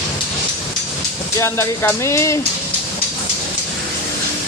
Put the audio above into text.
Sekian dari kami.